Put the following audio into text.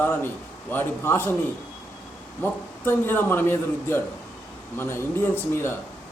వాడి భాషని మొత్తం మీద మన మీద రుద్దాడు, మన ఇండియన్స్ మీద.